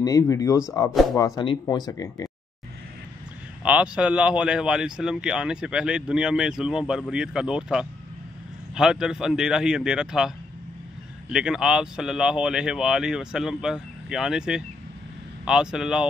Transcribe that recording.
नई वीडियोस आप तक बआसानी पहुँच सकें। आप सल्लल्लाहु अलैहि वसल्लम के आने से पहले दुनिया में ज़ुल्म बरबरीयत का दौर था, हर तरफ अंधेरा ही अंधेरा था। लेकिन आप सल्लल्लाहु अलैहि वसल्लम पर के आने से आप सल्लल्लाहु।